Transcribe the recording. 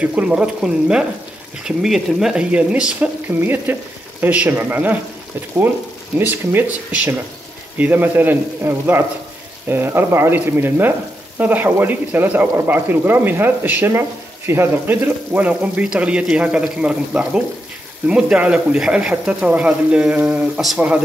في كل مرة تكون الماء، كمية الماء هي نصف كمية الشمع، معناه تكون نصف كمية الشمع. إذا مثلا وضعت 4 لتر من الماء، نضع حوالي 3 أو 4 كيلوغرام من هذا الشمع في هذا القدر، ونقوم بتغليته هكذا كما راكم تلاحظوا. المدة على كل حال حتى ترى هذا الأصفر هذا.